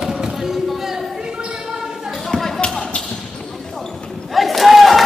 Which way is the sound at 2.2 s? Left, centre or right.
Centre.